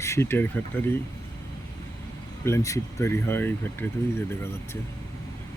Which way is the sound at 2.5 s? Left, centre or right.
Centre.